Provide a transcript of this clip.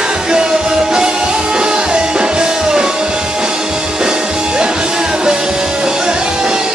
I go alone, I know that I'll never break.